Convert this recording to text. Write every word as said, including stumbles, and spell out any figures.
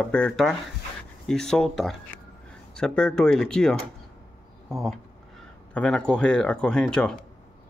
Apertar e soltar. Você apertou ele aqui, ó. Ó. Tá vendo a, corre... a corrente, ó?